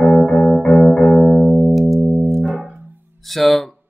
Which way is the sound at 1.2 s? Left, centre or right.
Right.